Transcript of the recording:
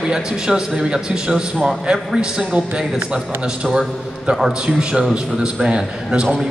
We had two shows today, we got two shows tomorrow. Every single day that's left on this tour, there are two shows for this band. And there's only